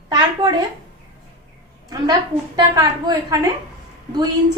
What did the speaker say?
তারপরে আমরা পুটটা কাটবো এখানে 2 ইঞ্চি।